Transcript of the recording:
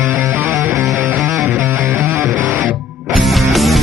(no speech)